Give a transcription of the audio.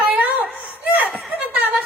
ไปแล้วเนี่ยถ้ามันตามมา